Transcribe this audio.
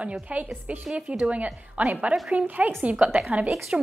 On your cake, especially if you're doing it on a buttercream cake, so you've got that kind of extra